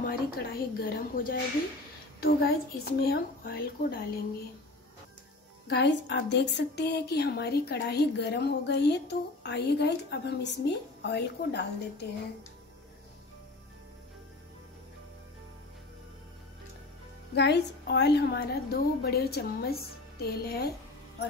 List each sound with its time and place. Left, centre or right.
0.0 s a woman's voice: left
5.7 s a woman's voice: left
17.3 s a woman's voice: left